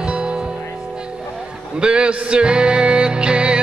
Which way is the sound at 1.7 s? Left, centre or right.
Right.